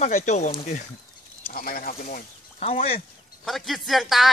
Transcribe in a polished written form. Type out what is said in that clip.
มาไก่โจ้บ่เมื่อกี้ เอาไม่มันเฮากี่โมง เอาเอ้ย ภารกิจเสี่ยงตาย